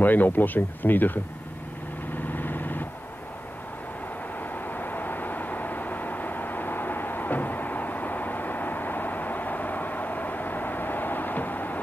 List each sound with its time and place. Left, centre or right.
0.0 s speech: left
2.2 s vehicle: left
4.4 s vehicle: left